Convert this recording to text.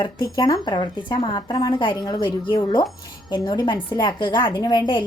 പ്രവർത്തിക്കണം. പ്രവർത്തിച്ചാൽ മാത്രമാണ് കാര്യങ്ങൾ വരികയുള്ളൂ എന്നുകൂടി മനസ്സിലാക്കുക. അതിനുവേണ്ട.